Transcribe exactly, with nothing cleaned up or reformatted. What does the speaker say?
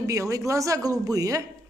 Белый, глаза голубые.